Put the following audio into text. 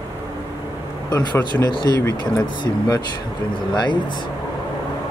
Unfortunately, we cannot see much during the night.